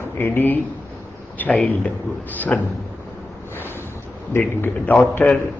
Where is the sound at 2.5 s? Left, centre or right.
Centre.